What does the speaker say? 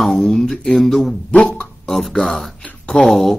In the book of God called